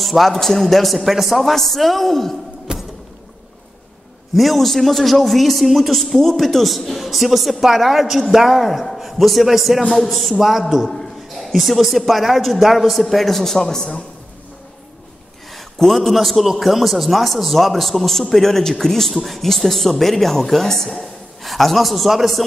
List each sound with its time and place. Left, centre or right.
0.0 s a man's voice: centre
2.7 s music: right
4.4 s a man's voice: centre
10.9 s a sound: centre
11.5 s a man's voice: centre
15.5 s a man's voice: centre